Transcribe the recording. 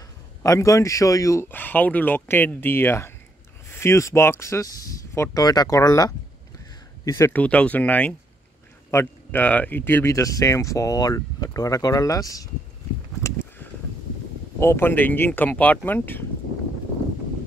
I'm going to show you how to locate the fuse boxes for Toyota Corolla. This is a 2009, but it will be the same for all Toyota Corollas. Open the engine compartment.